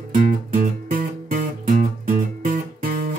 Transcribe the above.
(no speech)